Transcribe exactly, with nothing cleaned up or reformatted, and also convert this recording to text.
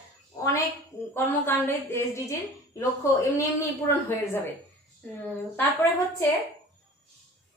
অনেক কর্মকাণ্ডে এসডিজির লক্ষ্য এমনি এমনি পূরণ হয়ে যাবে। তারপরে হচ্ছে।